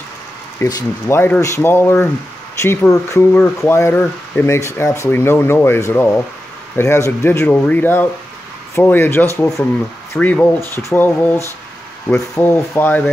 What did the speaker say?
It's lighter, smaller, cheaper, cooler, quieter. It makes absolutely no noise at all. It has a digital readout, fully adjustable from 3 volts to 12 volts with full 5